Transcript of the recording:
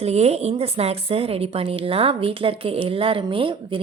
இந்த ஸ்நாக்ஸை ரெடி பண்ணிடலாம். வீட்டில் இருக்க எல்லாருமே.